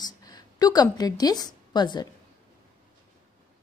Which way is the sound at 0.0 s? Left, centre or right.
Centre.